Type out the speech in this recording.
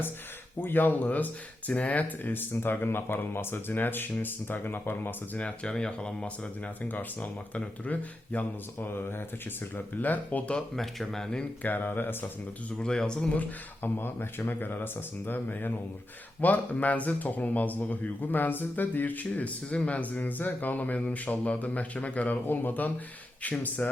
Bu yalnız cinayət istintaqının aparılması, cinayət işinin istintaqının aparılması, cinayətkarın yaxalanması və cinayətin qarşısını almaqdan ötürü yalnız həyata keçirilə bilər. O da məhkəmənin qərarı əsasında. Düzdür, burada yazılmır, amma məhkəmə qərarı əsasında müəyyən olunur. Var mənzil toxunulmazlığı hüququ. Mənzildə deyir ki, sizin mənzilinizə qanunla müəyyən edilmiş hallarda məhkəmə qərarı olmadan kimsə